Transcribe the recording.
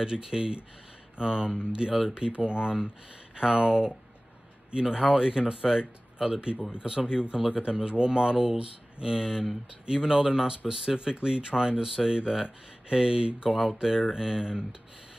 Educate the other people on how, you know, how it can affect other people, because some people can look at them as role models, and even though they're not specifically trying to say that, hey, go out there and